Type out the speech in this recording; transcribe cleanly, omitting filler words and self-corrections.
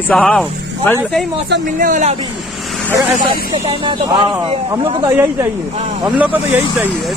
साहब। ऐसे ही मौसम मिलने वाला अभी। अगर ऐसा बारिश का टाइम है तो हाँ, हम लोग को तो यही चाहिए, हम लोग को तो यही चाहिए।